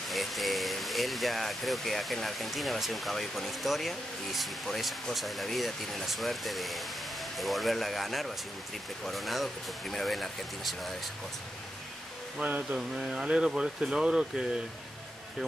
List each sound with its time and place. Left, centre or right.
0.1 s speech: centre
12.4 s a sound: right
12.7 s speech: centre